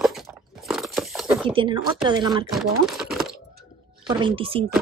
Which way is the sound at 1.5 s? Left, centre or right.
Centre.